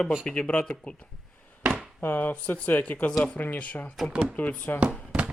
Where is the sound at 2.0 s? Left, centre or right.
Left.